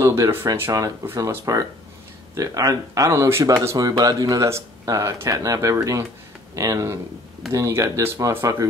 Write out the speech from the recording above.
Little bit of French on it, but for the most part. I don't know shit about this movie, but I do know that's Katniss Everdeen. And then you got this motherfucker.